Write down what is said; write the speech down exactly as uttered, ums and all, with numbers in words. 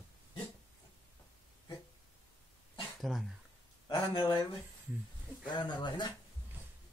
Talanga. Ana lai. Ana lai na.